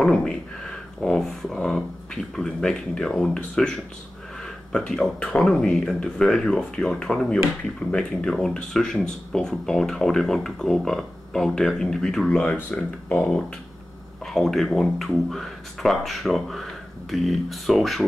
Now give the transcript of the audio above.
Autonomy of people in making their own decisions. But the autonomy and the value of the autonomy of people making their own decisions, both about how they want to go about their individual lives and about how they want to structure the social